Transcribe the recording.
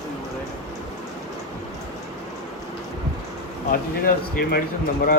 اج جیہڑا state medicine number آ۔